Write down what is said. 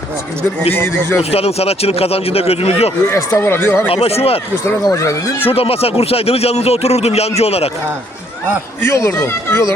İyi, güzel. Ustanın, sanatçının kazancında gözümüz yok. Estağfurullah diyor. Hani Ama şu var. Göstermek amacıyla dedim. Şurada masa kursaydınız yanınıza otururdum yancı olarak. İyi olurdu. İyi olurdu.